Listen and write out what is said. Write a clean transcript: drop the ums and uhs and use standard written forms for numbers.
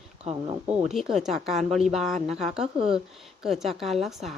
ของหลวงปู่ที่เกิดจากการบริบาลนะคะ ก็คือเกิดจากการรักษา